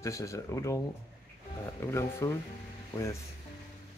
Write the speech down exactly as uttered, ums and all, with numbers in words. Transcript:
This is a udon, uh, udon food with.